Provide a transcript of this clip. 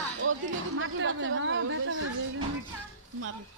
ও দিলে কিন্তু মারতে হবে, হ্যাঁ, ব্যথা হবে, এই জন্য। মারে।